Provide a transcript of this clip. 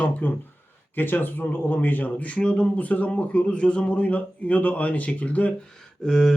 Şampiyon geçen sezonda olamayacağını düşünüyordum. Bu sezon bakıyoruz, Jose Mourinho da aynı şekilde.